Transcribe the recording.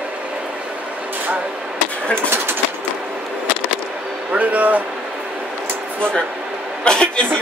Alright. Where did Flip? Is he